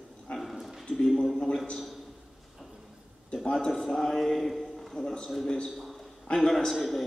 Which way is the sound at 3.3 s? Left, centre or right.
Centre.